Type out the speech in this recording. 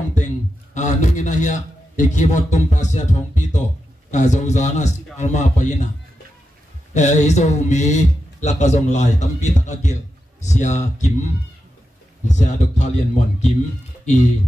Teng nungin ah hiah i keyboard tumpa Sia Thawngpi tawh Zozang ah Sigalma pai in ah, i Zomi laka zong lai tampi tak a gelh Sia Kim, Sia Dr. Lian Muan Kim i